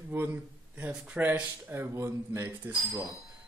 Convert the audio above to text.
Wouldn't have crashed, I wouldn't make this vlog.